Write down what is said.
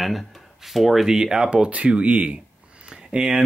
For the Apple IIe. And